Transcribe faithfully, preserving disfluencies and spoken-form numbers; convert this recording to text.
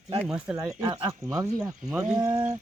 મસ્ત લાગે. આ આ કુમાવજી, આ કુમાવજી.